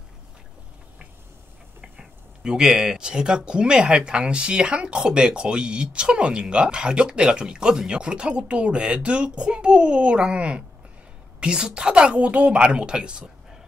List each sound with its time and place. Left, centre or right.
1.8 s speech: centre